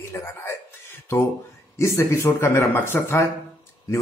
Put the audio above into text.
लगाना है। तो इस एपिसोड का मेरा मकसद था।